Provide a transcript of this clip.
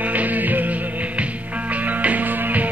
(no speech)